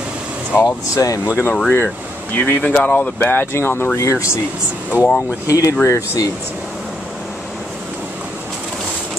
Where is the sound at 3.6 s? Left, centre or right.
Left.